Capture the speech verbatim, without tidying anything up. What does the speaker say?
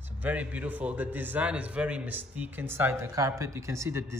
It's very beautiful. The design is very mystique inside the carpet. You can see the design.